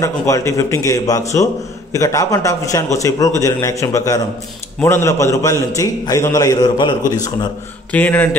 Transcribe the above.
రకం quality 15 KG box. ఇక top and top విషయానికి వస్తే ఇప్పటివరకు జరిగిన యాక్షన్ ప్రకారం 310 రూపాయల నుంచి 520 రూపాయల వరకు తీసుకున్నారు. 310.